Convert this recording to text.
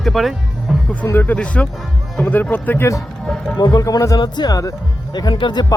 পারে, খুব সুন্দর একটা দৃশ্য। তোমাদের প্রত্যেকের মঙ্গল কামনা জানাচ্ছি। আর এখানকার যে